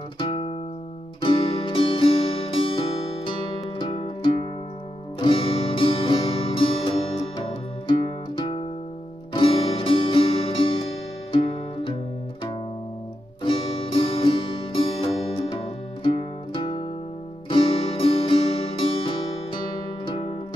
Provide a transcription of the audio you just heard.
(no speech)